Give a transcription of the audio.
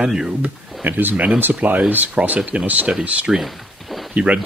Danube, and his men and supplies cross it in a steady stream. He read.